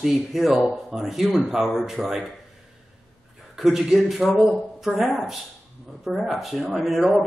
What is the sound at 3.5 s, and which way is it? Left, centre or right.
Speech, centre.